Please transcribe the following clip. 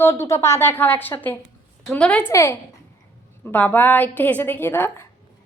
দুটো পা দেখাও একসাথে। সুন্দর হয়েছে বাবা, একটু হেসে দেখিয়ে দাও।